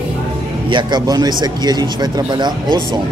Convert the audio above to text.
E acabando esse aqui, a gente vai trabalhar os ombros.